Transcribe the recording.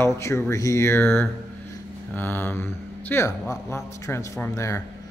Couch over here. So yeah, lots transformed there.